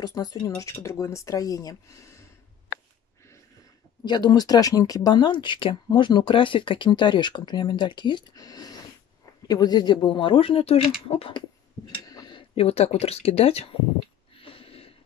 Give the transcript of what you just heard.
Просто у нас сегодня немножечко другое настроение. Я думаю, страшненькие бананочки можно украсить каким-то орешком. У меня миндальки есть. И вот здесь, где было мороженое тоже. Оп. И вот так вот раскидать.